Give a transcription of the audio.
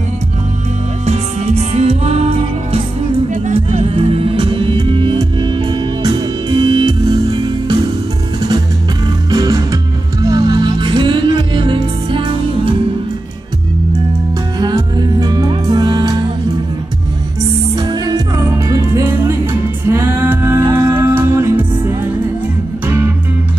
Takes you on to Couldn't really tell you how you hurt my pride. Something broke within me, down inside.